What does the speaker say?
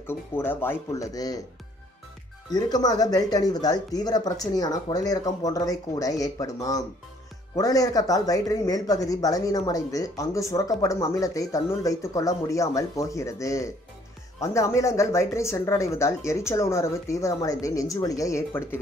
கூட வாய்ப்புள்ளது. இறுக்கமாக பெல்ட் அணிவதால் தீவிர பிரச்சனையான குடலிறக்கம் போன்றவை கூட ஏற்படுமாம். குடலிறக்கத்தால் வயிற்றின் மேல் பகுதி பலவீனமடைந்து அங்கு சுரக்கப்படும் அமிலத்தை தன்னுள் வைத்துக் கொள்ள முடியாமல் போகிறது. அந்த அமிலங்கள் வயிற்றை சென்றடைவதால் எரிச்சல் உணர்வு தீவிரமடைந்து நெஞ்சுவலியை ஏற்படுத்தி.